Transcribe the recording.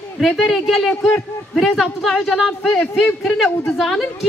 Rêberê Gelê Kurd Birêz Abdullah Öcalan fêm kirine û dizanin kî.